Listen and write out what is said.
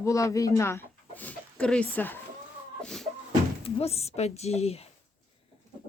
Була війна. Криса. Господи.